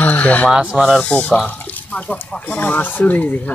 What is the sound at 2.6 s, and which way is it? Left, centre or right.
Speech, left.